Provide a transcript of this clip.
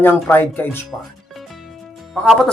Pride ka-inspire. Pang-apat na